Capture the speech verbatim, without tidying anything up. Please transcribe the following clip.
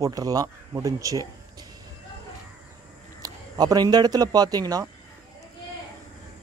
போட்டுடலாம், முடிஞ்சுச்சு. அப்புறம் இந்த இடத்துல பார்த்தீங்கன்னா.